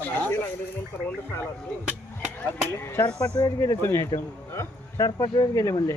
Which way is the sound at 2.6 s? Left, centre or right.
Left.